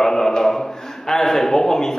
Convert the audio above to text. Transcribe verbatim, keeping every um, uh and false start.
รอรออ่าเสร็จปุ๊บพอมี